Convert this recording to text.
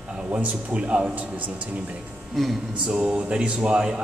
Once you pull out, there's no turning back. So that is why.